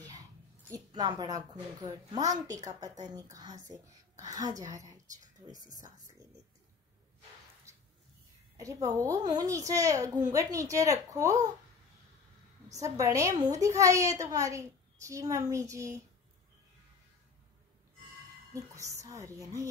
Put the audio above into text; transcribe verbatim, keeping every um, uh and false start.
इतना बड़ा घूंघट, मांग टीका पता नहीं कहाँ से कहाँ जा रहा है। चल थोड़ी सी सांस ले लेती। अरे बहू मुंह नीचे, घूंघट नीचे रखो, सब बड़े मुंह दिखाई है तुम्हारी। जी मम्मी जी। इतनी गुस्सा आ रही है ना।